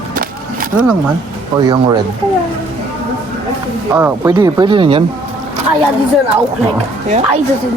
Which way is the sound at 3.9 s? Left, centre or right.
Centre.